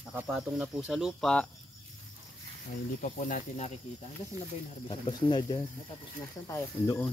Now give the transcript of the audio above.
Nakapatong na po sa lupa. Ay, hindi pa po natin nakikita. Hanggang saan na ba yung harvest? Tapos na dyan. Tapos na. Saan tayo? Doon.